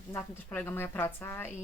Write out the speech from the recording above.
Na tym też polega moja praca. I